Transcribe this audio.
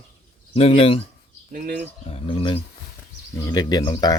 11 11 11 นี่เลขเด่นหลวงตา